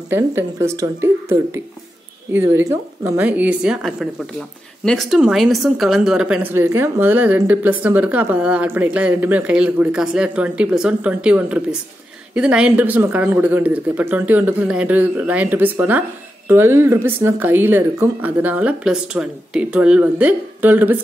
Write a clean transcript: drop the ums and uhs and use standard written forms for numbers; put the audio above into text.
10, 10 plus 20 30. இது வரைக்கும் நம்ம ஈஸியாக ஆட் பண்ணி போட்டுடலாம். நெக்ஸ்ட்டு மைனஸும் கலந்து வரப்போ என்ன சொல்லியிருக்கேன், முதல்ல ரெண்டு ப்ளஸ் நம்பர் இருக்குது, அப்போ அதை ஆட் பண்ணிக்கலாம். ரெண்டுமே கையில் இருக்கக்கூடிய காசுல 20 plus 1 21 rupees. இது 9 ருபீஸ் நம்ம கடன் கொடுக்க வேண்டியது இருக்குது. இப்போ 21 rupees 9 rupees பண்ணால் 12 ருபீஸ் இன்னும் கையில் இருக்கும். அதனால ப்ளஸ் 20 12 வந்து 12 ருபீஸ்.